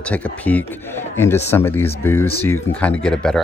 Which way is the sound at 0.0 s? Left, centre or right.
Centre.